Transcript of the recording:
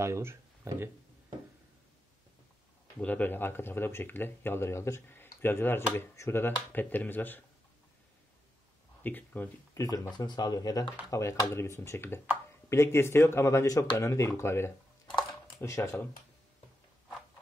Daha iyi olur bence. Bu da böyle. Arka tarafı da bu şekilde yaldır yaldır. Güzel güzel RGB. Şurada da petlerimiz var. Dik düz durmasını sağlıyor ya da havaya kaldırabiliyorsun bu şekilde. Bilek desteği yok ama bence çok da önemli değil bu klavyede. Işığı açalım.